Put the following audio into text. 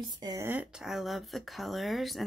It. I love the colors, and